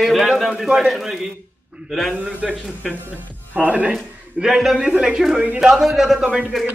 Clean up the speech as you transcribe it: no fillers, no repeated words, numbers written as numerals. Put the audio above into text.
Randomly selection होएगी, randomly selection. हाँ, randomly selection होएगी। ज्यादा से ज्यादा कमेंट करके।